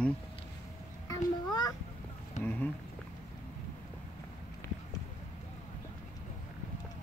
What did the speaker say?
Amo?